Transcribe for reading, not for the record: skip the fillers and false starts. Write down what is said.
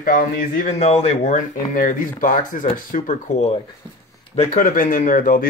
Found these, even though they weren't in there. These boxes are super cool. Like, they could have been in there though.